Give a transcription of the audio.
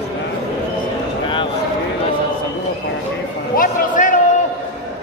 Saludos para 4-0.